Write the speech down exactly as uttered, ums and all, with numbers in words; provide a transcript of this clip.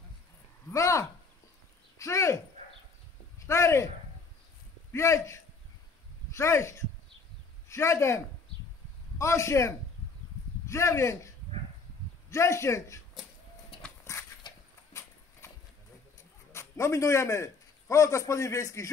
Dwa, trzy, cztery, pięć, sześć, siedem, osiem, dziewięć, dziesięć. Nominujemy Koło Gospodyń Wiejskich.